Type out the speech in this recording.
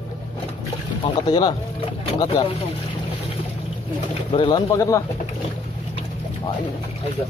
Angkat aja lah. Angkat ya. Berilan paket lah. Ayo.